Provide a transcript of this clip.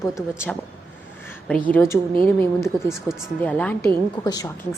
పోతూ వచ్చాము. మరి ఈరోజు నేను మీ ముందుకు తీసుకొచ్చింది అలాంటి ఇంకొక షాకింగ్.